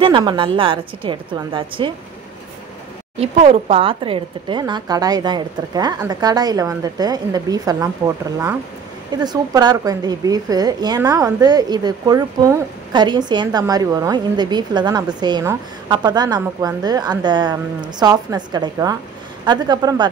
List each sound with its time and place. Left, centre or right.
0.0 s a woman's voice: centre
3.2 s a woman's voice: right